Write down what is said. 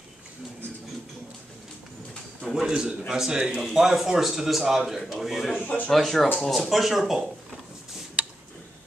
So what is it? If I say apply a force to this object, what do you do? Push or a pull? It's a push or a pull.